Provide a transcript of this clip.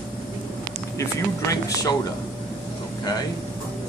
If you drink soda, okay?